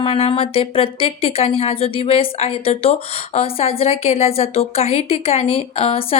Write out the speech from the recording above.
प्रमाणामध्ये प्रत्येक ठिकाणी हा जो दिवस आहे तर तो साजरा केला जातो. काही ठिकाणी.